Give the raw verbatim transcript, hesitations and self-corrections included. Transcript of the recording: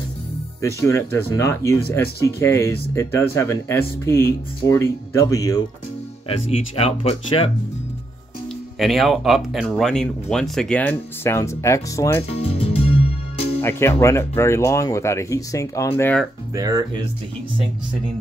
This unit does not use S T Ks. It does have an S P forty W as each output chip. Anyhow, up and running once again. Sounds excellent. I can't run it very long without a heatsink on there. There is the heatsink sitting